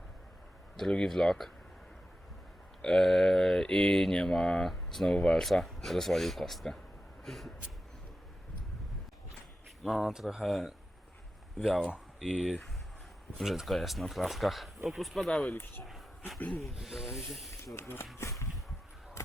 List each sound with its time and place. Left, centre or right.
0.8 s speech: centre
2.8 s speech: centre
9.8 s speech: centre
10.4 s speech: centre
15.3 s speech: centre
16.6 s speech: centre
17.1 s speech: left
18.2 s a sound: left